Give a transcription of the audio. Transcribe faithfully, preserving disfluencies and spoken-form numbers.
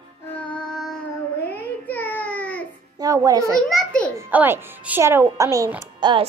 Uh, we're just No, whatever. doing nothing. All right, Shadow, I mean, uh,